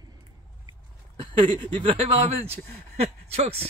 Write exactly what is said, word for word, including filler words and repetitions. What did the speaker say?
İbrahim abi çok.